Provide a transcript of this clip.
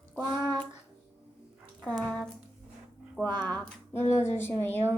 꽉, 꽉, 꽉 눌러주시면 이런.